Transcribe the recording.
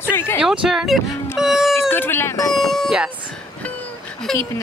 It's really good. Your turn. It's good with lemon. Yes. I'm keeping